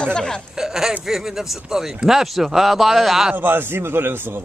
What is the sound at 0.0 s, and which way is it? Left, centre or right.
Speech, left.